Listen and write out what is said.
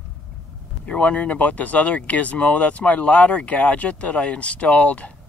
You're wondering about this other gizmo. That's my ladder gadget that I installed.